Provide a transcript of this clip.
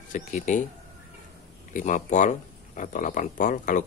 Segini 5 volt atau 8 volt. Kalau